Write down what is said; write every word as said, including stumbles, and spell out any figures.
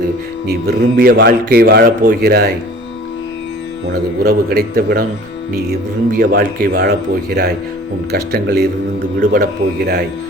நீ விரும்பிய வாழ்க்கை வாழப்போகிறாய். உனது உறவு கிடைத்தவுடன் நீ விரும்பிய வாழ்க்கை வாழப்போகிறாய். உன் கஷ்டங்களிலிருந்து விடுபடப் போகிறாய்.